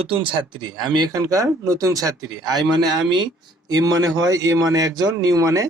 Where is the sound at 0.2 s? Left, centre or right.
Right.